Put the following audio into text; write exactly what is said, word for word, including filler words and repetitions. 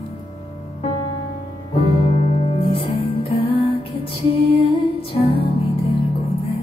네 생각에 취해 잠이 들곤 해.